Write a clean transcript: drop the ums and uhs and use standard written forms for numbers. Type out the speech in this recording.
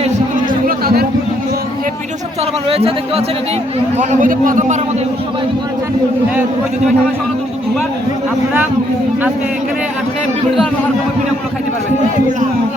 উৎসবগুলো তাদের এই ভিডিও সব চলমান রয়েছে, দেখতে পাচ্ছেন। এটি গণবৈধ প্রথমবারের মতো এই উৎসব আয়োজন করেছেন ঐতিহ্যবাহী সংলগ্ন দুবার। আপনারা আজকে এখানে আসলে বিভিন্ন ধরনের হরকমের পিঠাগুলো খাইতে পারবেন।